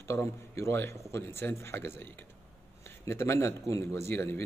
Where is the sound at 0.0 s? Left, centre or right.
Left.